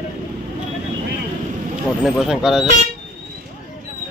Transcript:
ઓઢણી પસંદ કરે છે.